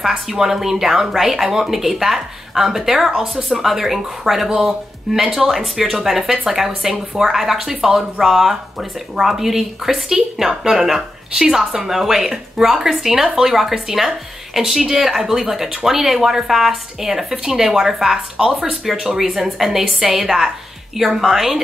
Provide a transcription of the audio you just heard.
Fast, you want to lean down, right? I won't negate that. But there are also some other incredible mental and spiritual benefits. Like I was saying before, I've actually followed Raw, what is it? Raw Beauty Kristi? No, no, no, no. She's awesome though. Wait, Raw Christina, Fully Raw Christina. And she did, I believe, like a 20-day water fast and a 15-day water fast, all for spiritual reasons. And they say that your mind